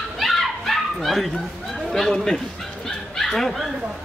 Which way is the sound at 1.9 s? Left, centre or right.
Centre.